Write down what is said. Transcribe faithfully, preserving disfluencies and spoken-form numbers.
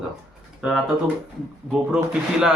तर आता तो गोप्रो कितीला?